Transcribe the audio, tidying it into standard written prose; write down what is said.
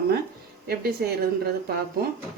நம்ம எப்படி செய்கிறதுன்றது பார்ப்போம்.